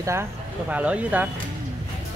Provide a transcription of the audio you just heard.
Ta? Sao phà lửa dưới ta?